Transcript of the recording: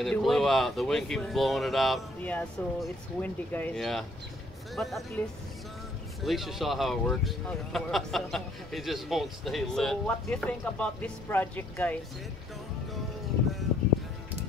And it blew out. The wind keeps blowing it out. Yeah, so it's windy, guys. Yeah. But at least you saw how it works. How it works. It just won't stay lit. So what do you think about this project, guys?